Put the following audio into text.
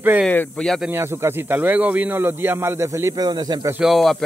Pues ya tenía su casita. Luego vino los días malos de Felipe, donde se empezó a